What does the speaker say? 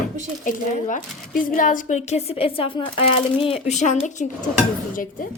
Bu şekilde. Eklerimiz var. Biz birazcık böyle kesip etrafını ayarlamaya üşendik çünkü çok uzun sürecekti.